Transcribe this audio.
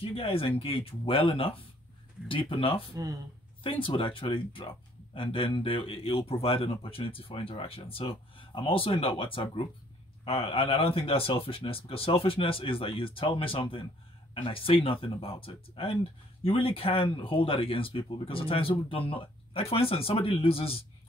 You guys engage well enough, deep enough, things would actually drop, and then it will provide an opportunity for interaction. So I'm also in that WhatsApp group, and I don't think that's selfishness, because selfishness is that you tell me something and I say nothing about it. And you really can hold that against people, because at times people don't know. Like, for instance, somebody loses